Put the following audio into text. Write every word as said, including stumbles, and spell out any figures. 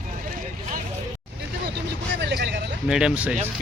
Medium size.